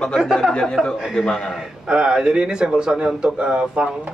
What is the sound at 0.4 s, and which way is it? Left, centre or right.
A man's voice, centre.